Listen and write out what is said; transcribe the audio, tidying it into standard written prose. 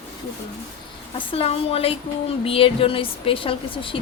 আসসালামু আলাইকুম। বিয়ের জন্য স্পেশাল কিছু।